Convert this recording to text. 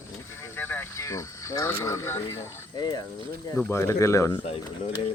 ദുബായിലൊക്കെ അല്ലേ അവൻ?